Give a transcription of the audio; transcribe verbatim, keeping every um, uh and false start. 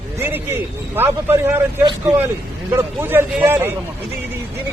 దీనికి పాప పరిహారం చేసుకోవాలి, ఇక్కడ పూజలు చేయాలి. ఇది ఇది దీనికి.